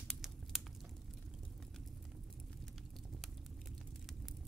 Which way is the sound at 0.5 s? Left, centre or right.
Centre.